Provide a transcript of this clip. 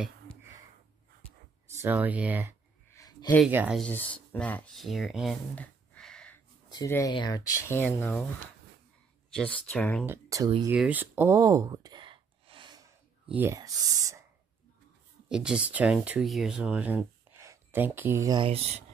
So yeah. Hey guys, it's Matt here, and today our channel just turned 2 years old. Yes. It just turned 2 years old, and thank you guys.